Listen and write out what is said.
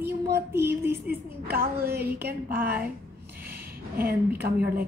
New motif, this is new color you can buy and become your.